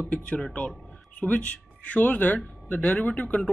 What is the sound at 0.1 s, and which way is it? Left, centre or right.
Speech, centre.